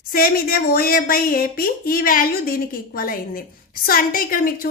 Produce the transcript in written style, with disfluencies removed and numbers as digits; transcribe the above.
Same ఇదే OA by AP, ఈ value దీనికి ఈక్వల్ అయింది. సో అంటే ఇక్కడ మీకు.